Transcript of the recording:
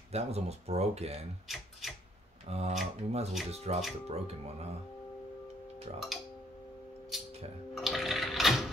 That one's almost broken. We might as well just drop the broken one, huh? Drop. Okay.